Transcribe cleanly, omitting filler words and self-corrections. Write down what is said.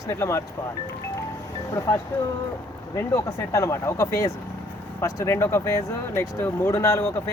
ఎట్లా మార్చుకోవాలి? ఇప్పుడు ఫస్ట్ రెండు ఒక సెట్ అనమాట, ఒక ఫేజ్. ఫస్ట్ రెండు ఒక ఫేజ్, నెక్స్ట్ 3 4 ఒక ఫేజ్.